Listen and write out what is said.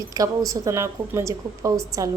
इतका पाऊस होता ना, खूप म्हणजे खूप पाऊस चालू.